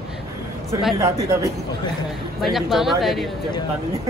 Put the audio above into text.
Sering dilatih tapi. Banyak banget tadi.